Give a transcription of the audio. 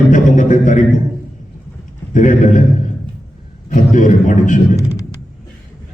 29ನೇ ತಾರೀಕು ತೆರೆ ಮೇಲೆ 10:30 ಮಾರ್ನಿಂಗ್ ಶೋಗೆ.